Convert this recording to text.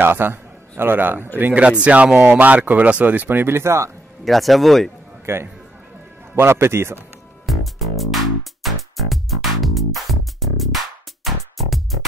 Allora, ringraziamo Marco per la sua disponibilità. Grazie a voi. Ok. Buon appetito.